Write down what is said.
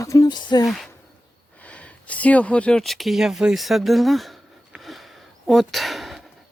Так, ну все. Всі огірочки я висадила. От.